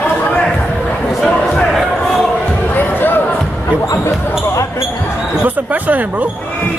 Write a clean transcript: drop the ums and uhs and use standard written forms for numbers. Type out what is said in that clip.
You put some pressure on him, bro.